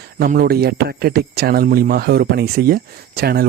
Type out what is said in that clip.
நம்மளுடைய Tractor Tech channel மூலியமாக விற்பனை செய்ய சேனல்.